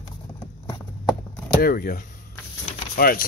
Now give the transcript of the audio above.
There we go. All right, so